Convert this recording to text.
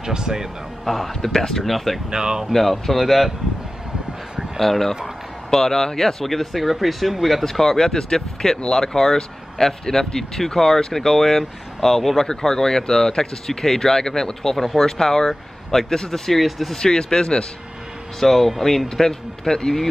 Just saying though. Ah, the best or nothing. No. No, something like that. I don't know. Fuck. But yes, we'll give this thing a rip pretty soon. We got this car, we got this diff kit in a lot of cars. An FD2 car is gonna go in. World record car going at the Texas 2K drag event with 1,200 horsepower. Like, this is serious business. So, I mean, depends. You